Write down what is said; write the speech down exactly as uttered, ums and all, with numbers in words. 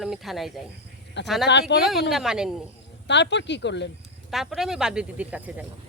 আমি থানায় যাই। আচ্ছা, তারপরে থানাতে গিয়ে ইনরা মানেননি। তারপর কি করলেন? তারপরে আমি বাবলি দিদির কাছে যাই।